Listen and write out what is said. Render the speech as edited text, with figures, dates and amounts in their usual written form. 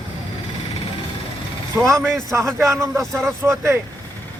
Swami Sahajananda Saraswati.